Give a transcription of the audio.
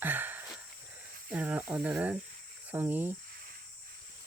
여러분, 오늘은 송이.